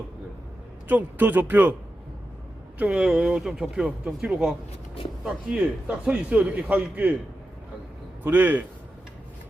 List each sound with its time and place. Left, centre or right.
0.9 s speech: right
2.7 s a man's voice: centre
8.2 s speech: right